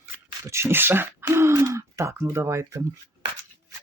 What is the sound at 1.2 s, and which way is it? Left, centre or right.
Speech, right.